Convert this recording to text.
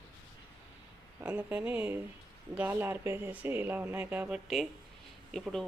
అందుకని గాలి ఆర్పేసేసి ఇలా ఉన్నాయి కాబట్టి ఇప్పుడు.